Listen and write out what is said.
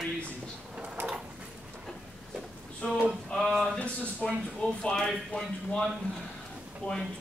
Easy. So this is 0.05, 0.1, 0.